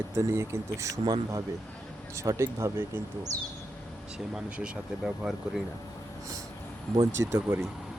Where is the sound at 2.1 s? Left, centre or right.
Right.